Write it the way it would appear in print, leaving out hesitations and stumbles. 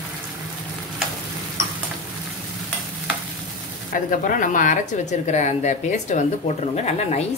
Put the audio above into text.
அதுக்கப்புறம் நம்ம அரைச்சி வச்சிருக்கிற அந்த பேஸ்ட்டை வந்து போட்டுருணுங்க. நல்லா நைஸ்.